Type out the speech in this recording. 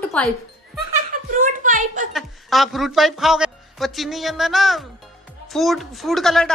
Pipe. Fruit pipe. आप fruit pipe खाओगे? वो चीनी के अंदर ना फूड कलर।